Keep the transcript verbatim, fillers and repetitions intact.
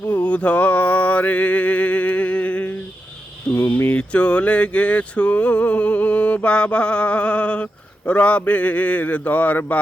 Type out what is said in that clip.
ধরে। তুমি চলে গেছো বাবা রবের দরবার।